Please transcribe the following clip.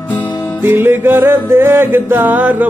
दिलगर देगदार।